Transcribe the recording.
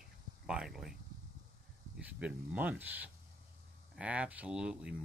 Finally. It's been months. Absolutely.